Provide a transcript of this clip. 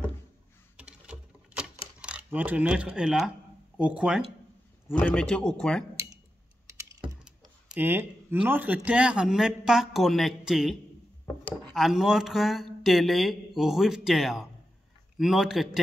Votre neutre est là, au coin. Vous le mettez au coin. Et notre terre n'est pas connectée à notre télérupteur. Notre